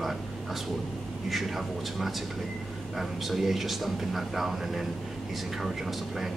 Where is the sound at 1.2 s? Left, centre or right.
Centre.